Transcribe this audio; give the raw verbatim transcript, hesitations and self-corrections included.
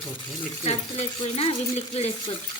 Okay, liquid. Surf లేకపోయినా Vim liquid వేసుకోవచ్చు.